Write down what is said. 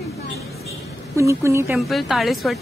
Kuni Kuni temple, Taleshwar.